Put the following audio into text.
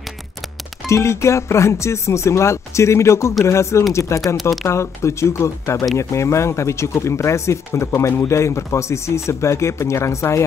Di Liga Prancis musim lalu, Jeremy Doku berhasil menciptakan total 7 gol. Tak banyak memang, tapi cukup impresif untuk pemain muda yang berposisi sebagai penyerang sayap.